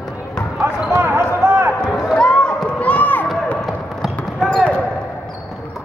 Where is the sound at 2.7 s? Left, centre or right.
Left.